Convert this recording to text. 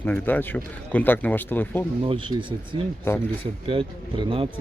На віддачу. Контактний ваш телефон. 067 75 13.